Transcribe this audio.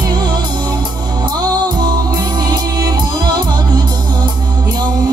Al beni buralardan.